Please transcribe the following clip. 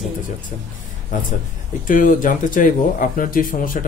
হতে চাচ্ছেন। আচ্ছা, একটু জানতে চাইবো আপনার যে সমস্যাটা।